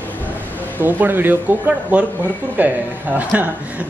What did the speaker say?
तो पण व्हिडिओ. कोकण भरपूर काय आहे.